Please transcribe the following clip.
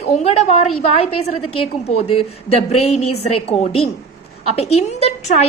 உங்களோட வாய் பேசுறது கேட்கும் போது the brain is recording. அப்ப இந்த.